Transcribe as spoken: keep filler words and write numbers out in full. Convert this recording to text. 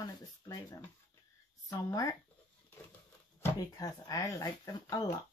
Want to display them somewhere because I like them a lot.